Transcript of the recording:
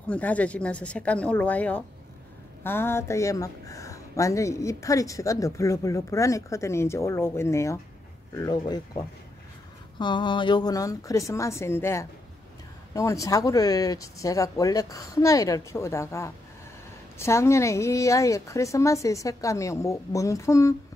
조금 다져지면서 색감이 올라와요. 아, 또 얘 막 완전 이파리치가 너블너블너블하니 크더니 이제 올라오고 있네요. 올라오고 있고. 요거는 크리스마스인데, 요거는 자구를 제가 원래 큰 아이를 키우다가 작년에 이 아이의 크리스마스의 색감이 뭐 명품.